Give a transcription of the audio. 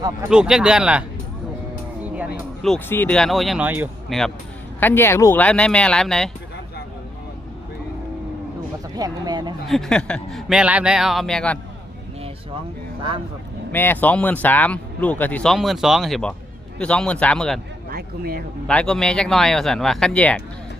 ครับ ลูกจักเดือนล่ะ ลูก4 เดือนครับ ลูก4 เดือนโอ้ยังน้อยอยู่นี่ครับคันแยกลูกหลายไหนแม่หลายไหน ลูกก็สะแพงกูแม่นะ แม่หลายไหนเอาแม่ก่อน แม่23ครับ แม่23,000ลูกก็ที่22,000ใช่บ่หรือ23,000เหมือนกัน หลายกูแม่ครับ หลายก็แม่จักหน่อยว่าสั่นว่าคันแยก